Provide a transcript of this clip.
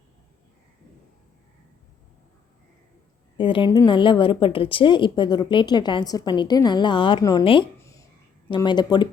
இது ரெண்டும் நல்லா வறுபட்டுருச்சு. இப்போ இது ஒரு பிளேட்டில் ட்ரான்ஸ்ஃபர் பண்ணிவிட்டு நல்லா ஆறினோடனே நம்ம இதை பொடி.